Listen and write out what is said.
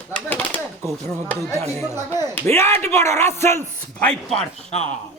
কৌটোর মধ্যে উদ্ধার হয়ে গেল। বিরাট বড় রাসেলস ভাইপার সাপ।